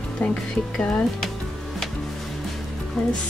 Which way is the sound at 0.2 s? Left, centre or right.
Left.